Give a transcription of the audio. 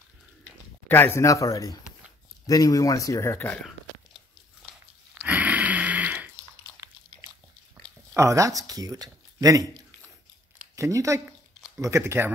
Guys, enough already. Vinny, we want to see your haircut. Oh, that's cute. Vinny, can you, like, look at the camera?